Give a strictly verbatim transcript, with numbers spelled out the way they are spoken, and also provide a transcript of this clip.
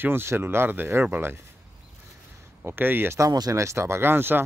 Celular de Herbalife. Ok, estamos en la extravaganza.